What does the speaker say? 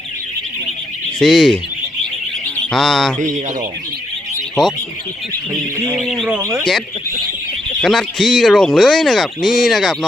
สี่ ห้า พี่ก็รอง หก เจ็ด ขนาดขี้ก็ลงเลยนะครับ นี่นะครับ